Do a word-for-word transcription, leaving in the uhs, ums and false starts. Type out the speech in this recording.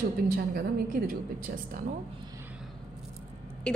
చూపించాను కదా మీకు, ఇది చూపించేస్తాను. ఇది.